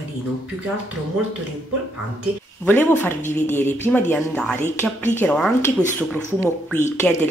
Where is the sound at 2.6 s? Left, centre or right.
Centre.